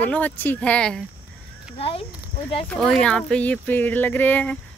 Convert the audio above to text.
बोलो अच्छी है। और यहाँ पे ये पेड़ लग रहे हैं।